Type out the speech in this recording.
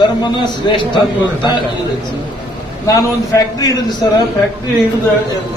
ಧರ್ಮನ ಶ್ರೇಷ್ಠ ಅನ್ನುವಂತ ಇದೆ ಸರ್. ನಾನು ಒಂದು ಫ್ಯಾಕ್ಟ್ರಿ ಹಿಡಿದು ಸರ್, ಫ್ಯಾಕ್ಟ್ರಿ ಹಿಡಿದು.